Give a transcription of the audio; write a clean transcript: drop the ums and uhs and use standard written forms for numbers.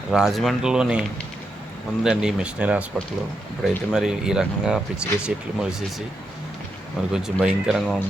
రాజమండ్రిలోని ఉందండి ఈ machinery hospital. ఇప్పుడైతే మరి ఈ రకంగా పిచ్చిక చెట్లు మొలిసేసి మరి కొంచెం భయంకరంగా ఉంది.